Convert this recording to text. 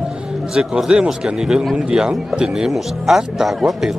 Recordemos que a nivel mundial tenemos harta agua, pero